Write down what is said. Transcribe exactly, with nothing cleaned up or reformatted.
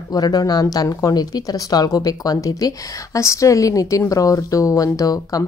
ಹೊರಡೋಣ ಅಂತ ಅಂದ್ಕೊಂಡಿದ್ವಿ. ಈ ಥರ ಸ್ಟಾಲ್ಗೆ ಹೋಗ್ಬೇಕು ಅಂತಿದ್ವಿ. ಅಷ್ಟರಲ್ಲಿ ನಿತಿನ್ ಬ್ರೋ ಅವ್ರದ್ದು ಒಂದು.